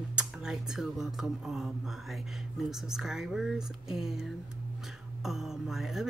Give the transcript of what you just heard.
I'd like to welcome all my new subscribers and all my other